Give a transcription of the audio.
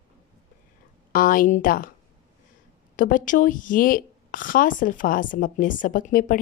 आइंदा। तो बच्चों, ये ख़ास अल्फाज हम अपने सबक में पढ़ें।